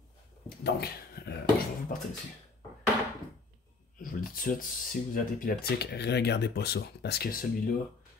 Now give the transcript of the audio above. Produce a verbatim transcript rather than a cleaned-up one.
Donc, euh, je vais vous partir ici. Je vous le dis tout de suite, si vous êtes épileptique, regardez pas ça. Parce que celui-là,